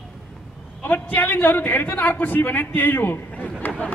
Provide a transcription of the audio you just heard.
अब च्यालेन्जहरू धेरै छन्, अर्को सी भने त्यही हो।